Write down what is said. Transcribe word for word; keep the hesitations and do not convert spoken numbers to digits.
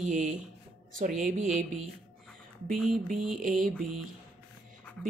A, sorry, A B A B, B B A B, B.